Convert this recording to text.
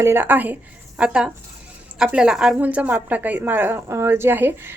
झालेला आहे. आता आपल्याला आर्महोलचं माप जे आहे.